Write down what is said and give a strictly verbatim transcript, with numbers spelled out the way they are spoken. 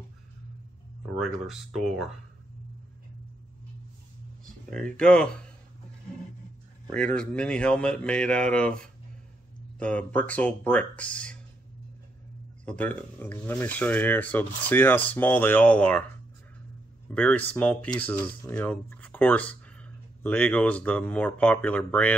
A regular store. So there you go. Raiders mini helmet made out of the Brixel bricks. So there, let me show you here. So see how small they all are. Very small pieces. You know, of course, Lego is the more popular brand.